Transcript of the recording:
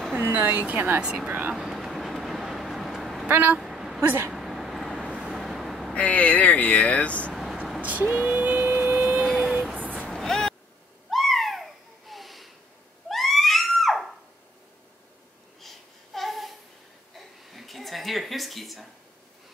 No, you cannot see Bruno. Bruno, who's that? Hey, there he is. Cheese. Kita, here's Kita.